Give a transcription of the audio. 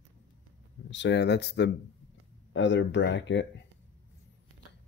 So yeah, that's the other bracket.